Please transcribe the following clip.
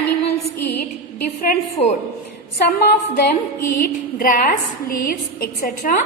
Animals eat different food. Some of them eat grass, leaves, etc.